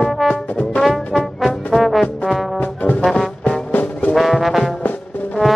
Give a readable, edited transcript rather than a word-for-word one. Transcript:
(no speech)